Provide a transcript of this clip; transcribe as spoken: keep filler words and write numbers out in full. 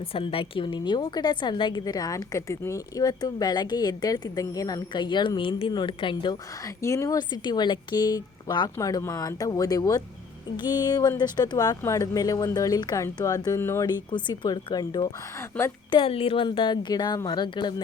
ಸಂದಾಕಿವ್ನಿ, ನೀವು ಕೂಡ ಚಂದಾಗಿದ್ದೀರಾ ಅನ್ಕೋತೀನಿ. ಇವತ್ತು ಬೆಳಗ್ಗೆ ಎದ್ದೇಳ್ತಿದ್ದಂಗೆ ನನ್ನ ಕೈಯಲ್ಲಿ ಮೆಹಂದಿ ನೋಡ್ಕೊಂಡು ಯೂನಿವರ್ಸಿಟಿ ಒಳಕ್ಕೆ ವಾಕ್ ಮಾಡುಮ ಅಂತ ಹೋದೆ. ಹೋಗಿ ಒಂದಷ್ಟೊತ್ತು ವಾಕ್ ಮಾಡಿದ್ಮೇಲೆ ಒಂದು ಅಳಿಲು ಕಾಣ್ತು. ಅದನ್ನ ನೋಡಿ ಖುಷಿ ಪಡ್ಕೊಂಡು ಮತ್ತು ಅಲ್ಲಿರುವಂಥ ಗಿಡ ಮರಗಳನ್ನ.